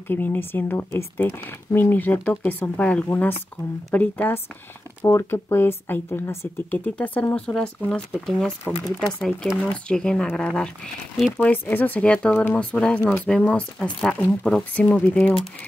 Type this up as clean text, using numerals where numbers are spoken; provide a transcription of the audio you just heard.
Que viene siendo este mini reto, que son para algunas compritas, porque pues ahí traen las etiquetitas, hermosuras, unas pequeñas compritas ahí que nos lleguen a agradar. Y pues eso sería todo, hermosuras. Nos vemos hasta un próximo video.